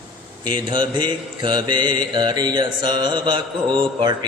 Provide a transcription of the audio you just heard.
Idha bhikkhave ariyasāvako.